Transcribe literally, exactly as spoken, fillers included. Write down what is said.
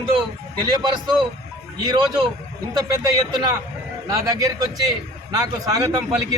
ముందు తెలియపరుస్తూ, ఈరోజు ఇంత పెద్ద ఎత్తున నా దగ్గరికి వచ్చి నాకు స్వాగతం పలికి.